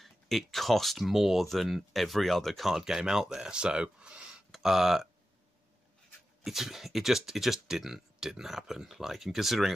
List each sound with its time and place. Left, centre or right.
0.0 s speech: centre
2.7 s speech: centre
4.5 s speech: centre
6.4 s speech: centre